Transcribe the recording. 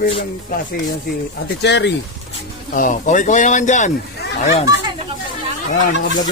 Yung klase yan si Ate Cherry. Oh, kaway-kaway naman dyan. Ayan. Ayan, naka-vlog.